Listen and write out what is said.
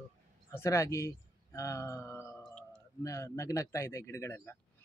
ಹಸಿರಾಗಿ ನಗ್ನಗ್ತಾ ಇದೆ ಗಿಡಗಳೆಲ್ಲ.